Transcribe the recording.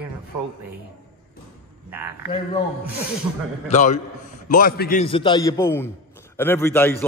At 40. Nah. They're wrong. No, life begins the day you're born, and every day's